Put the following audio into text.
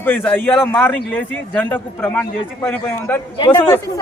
పోయింది సార్. ఇవాళ మార్నింగ్ లేచి జెండాకు ప్రమాణం చేసి పైన 100 వసూలు.